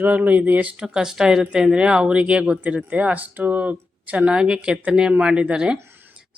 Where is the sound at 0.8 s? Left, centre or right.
Centre; by 4.3 s right.